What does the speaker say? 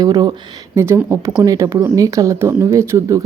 ఎవరో నిజం ఒప్పుకునేటప్పుడు నీ కళ్ళతో నువ్వే చూద్దు.